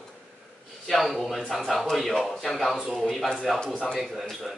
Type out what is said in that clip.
像我们常常会有，像刚刚说，我一般资料库上面可能存。